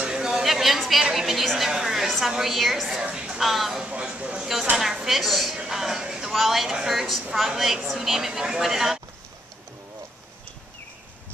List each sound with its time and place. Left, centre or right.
0.0 s a sound: centre
1.1 s a woman's voice: centre
3.1 s music: centre
3.3 s a woman's voice: centre
3.8 s a sound: centre
4.7 s a woman's voice: centre
5.6 s music: centre
6.3 s a woman's voice: centre